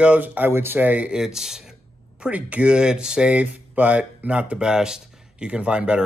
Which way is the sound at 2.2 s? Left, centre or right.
Right.